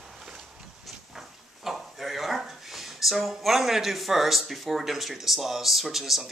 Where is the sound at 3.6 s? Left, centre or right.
Centre.